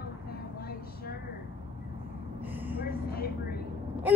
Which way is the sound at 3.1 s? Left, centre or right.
Left.